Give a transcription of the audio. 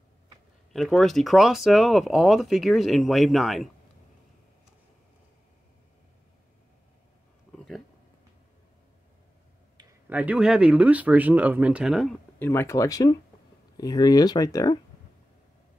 And of course, the cross-sell of all the figures in Wave 9. Okay. And I do have a loose version of Mantenna in my collection. And here he is right there.